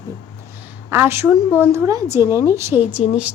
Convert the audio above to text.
আসুন বন্ধুরা, জেনে নিই সেই জিনিস।